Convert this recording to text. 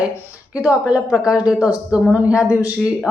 की तो आपल्याला प्रकाश देत असतो. म्हणून ह्या दिवशी.